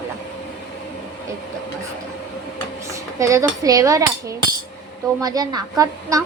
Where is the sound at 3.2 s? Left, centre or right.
Centre.